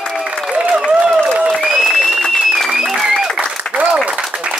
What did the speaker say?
Go!